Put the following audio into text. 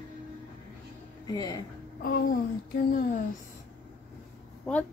Yeah. Oh my goodness. What?